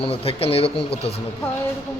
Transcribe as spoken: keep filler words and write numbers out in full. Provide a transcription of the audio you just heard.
মানে থাকেন এরকম করতেছে নাকি? হয়, এরকম।